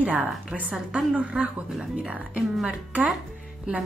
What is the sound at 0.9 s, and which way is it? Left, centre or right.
A woman's voice, right.